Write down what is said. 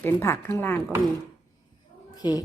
เป็นผักข้างล่างก็มี โอเค